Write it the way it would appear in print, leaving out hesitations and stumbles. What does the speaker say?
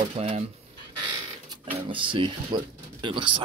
Plan, and let's see what it looks like.